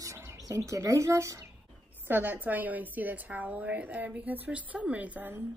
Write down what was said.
Thank you, Jesus. So that's why you always see the towel right there, because for some reason,